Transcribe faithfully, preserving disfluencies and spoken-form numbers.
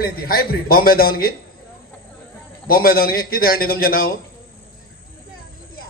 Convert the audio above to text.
ती हायब्रीड. बॉम्बे जावन गी, बॉम्बे जावन गी. कितें आंटी तुमचें नांव?